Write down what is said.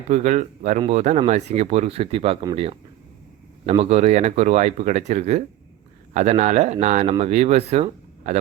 வாய்ப்புகள் வரும்போது தான் நம்ம சிங்கப்பூருக்கு சுற்றி பார்க்க முடியும். எனக்கு ஒரு வாய்ப்பு கிடச்சிருக்கு. அதனால் நான் நம்ம வீவர்ஸும் அதை.